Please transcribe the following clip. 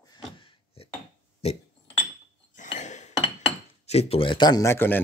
Niin. Sitten tulee tän näköinen.